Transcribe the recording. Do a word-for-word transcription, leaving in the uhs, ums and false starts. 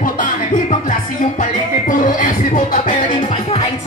Putahe. Ibang klase yung palengke, puro M C puta, pero naging pagkain.